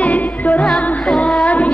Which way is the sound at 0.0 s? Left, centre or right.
Left.